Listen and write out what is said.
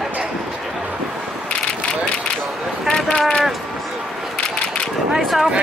Heather. Nice outfit.